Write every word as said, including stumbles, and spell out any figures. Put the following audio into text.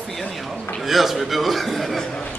Anyhow. Yes, we do.